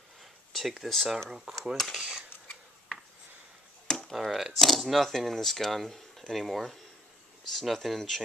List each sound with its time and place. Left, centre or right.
0.5 s a sound: centre
0.8 s speech: centre
1.1 s speech: centre
1.6 s speech: centre
2.0 s speech: right
4.1 s speech: centre
4.6 s speech: centre